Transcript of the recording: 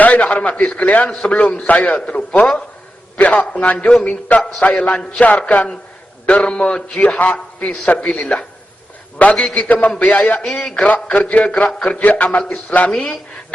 Saya hormati sekalian, sebelum saya terlupa, pihak penganjur minta saya lancarkan derma jihad fi sabilillah. Bagi kita membiayai gerak kerja-gerak kerja amal Islami.